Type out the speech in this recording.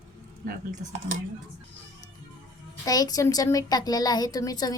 लागेल तसं तुम्हाला. तर 1 चमचा मीठ टाकलेलं आहे, तुम्ही चवी.